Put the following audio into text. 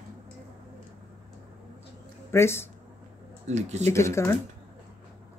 Press leakage current.